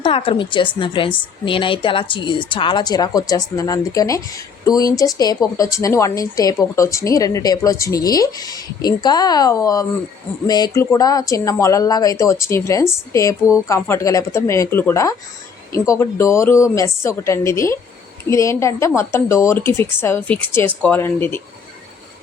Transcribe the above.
ఆక్రమించేస్తుంది friends. నేనైతే అలా చాలా చిరాకు వచ్చేస్తుందండి. అందుకనే 2 ఇంచెస్ టేప్ ఒకటి వచ్చిందండి, 1 ఇంచ్ టేప్ ఒకటి వచ్చినాయి, 2 టేపులు వచ్చినాయి. ఇంకా మేకులు కూడా చిన్న మొలల్లాగా అయితే వచ్చినాయి ఫ్రెండ్స్. టేపు కంఫర్ట్గా లేకపోతే మేకులు కూడా. ఇంకొకటి డోరు మెస్ ఒకటండి. ఇది ఏంటంటే మొత్తం డోర్కి ఫిక్స్ చేసుకోవాలండి ఇది.